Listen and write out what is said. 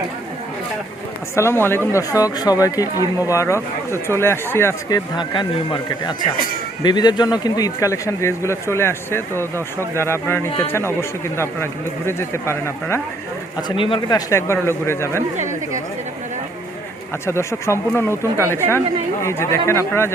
আসসালামু আলাইকুম দর্শক, সবাইকে ঈদ মোবারক। তো চলে আসছি আজকে ঢাকা নিউ মার্কেটে। আচ্ছা, বেবিদের জন্য কিন্তু ঈদ কালেকশন ড্রেসগুলো চলে আসছে। তো দর্শক, যারা আপনারা নিতে চান অবশ্যই কিন্তু আপনারা কিন্তু ঘুরে যেতে পারেন আপনারা। আচ্ছা, নিউ মার্কেটে আসলে একবার হলেও ঘুরে যাবেন। আচ্ছা দর্শক, সম্পূর্ণ নতুন কালেকশন। এই যে দেখেন আপনারা।